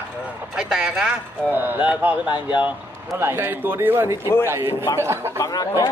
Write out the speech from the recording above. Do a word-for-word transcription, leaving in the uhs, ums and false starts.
ให้แตกนะ แล้วข้อขึ้นมาอย่างเดียวเท่าไหร่ ในตัวนี้ว่านี่กินไก่ บังบังหน้ากล้อง